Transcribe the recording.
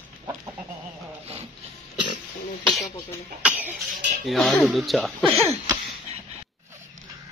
ये आलू लुच्चा।